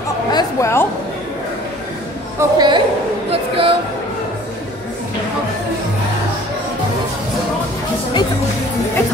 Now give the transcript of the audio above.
As well. Okay, let's go. It's